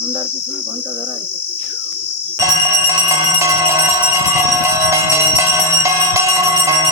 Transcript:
সন্ধ্যার সময় ঘন্টা ধরায়।